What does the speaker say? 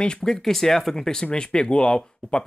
Por que o Casey Affleck não simplesmente pegou lá o papel?